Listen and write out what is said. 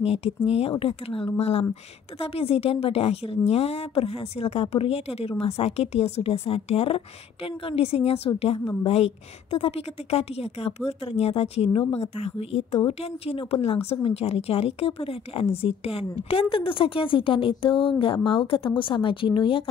Ngeditnya ya, udah terlalu malam. Tetapi Zidan pada akhirnya berhasil kabur ya dari rumah sakit. Dia sudah sadar dan kondisinya sudah membaik. Tetapi ketika dia kabur, ternyata Jino mengetahui itu dan Jino pun langsung mencari-cari keberadaan Zidan. Dan tentu saja Zidan itu nggak mau ketemu sama Jino ya.